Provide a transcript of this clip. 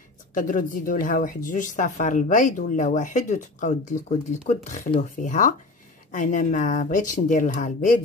تقدروا تزيدوا لها واحد جوج صفار البيض ولا واحد، وتبقاو تدلكوا دلكوا تدخلوه فيها. أنا ما بغيتش ندير لها البيض.